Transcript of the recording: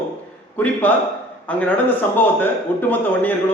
குறிப்பா அங்க நடந்த சம்பவத்தை ஒட்டுமொத்த வன்னியர்களும்.